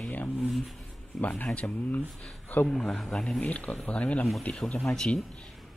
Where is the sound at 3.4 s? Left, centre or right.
Left.